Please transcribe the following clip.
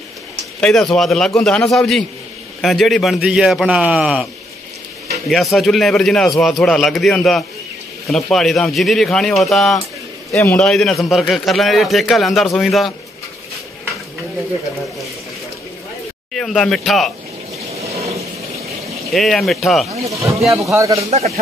तां एह्दा सोआद अलग होंदा है ना साहब जी? कन्नै जेह्ड़ी बनदी ऐ अपना गैसा चु'ल्लें पर, जिन्ना सोआद थोह्ड़ा अलग दी होंदा। कन्नै प्हाड़ी धाम जिंदी बी खानी होऐ तां एह् मुंडा, एह्दे नै संपर्क करी लैना, एह् ठेका लैंदा रसोई दा। एह् होंदा मिट्ठा, एह् ऐ मिट्ठा। बुखार कड्ढ दिंदा कट्ठा।